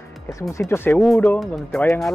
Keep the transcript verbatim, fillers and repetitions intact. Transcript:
Que sea un sitio seguro, donde te vayan a dar.